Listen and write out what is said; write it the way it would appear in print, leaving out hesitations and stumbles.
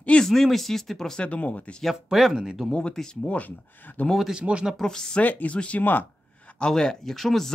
І з ними сісти про все домовитись. Я впевнений, домовитись можна. Домовитись можна про все і з усіма. Але якщо ми